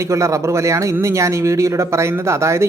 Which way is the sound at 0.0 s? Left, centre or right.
Right.